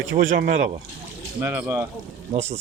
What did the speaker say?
Akif Hocam merhaba. Merhaba. Nasılsın?